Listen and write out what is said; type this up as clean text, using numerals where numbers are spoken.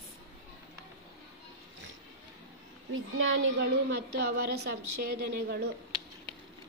ವಿಜ್ಞಾನಿಗಳು ಮತ್ತು ಅವರ ಸಂಶೋಧನೆಗಳು.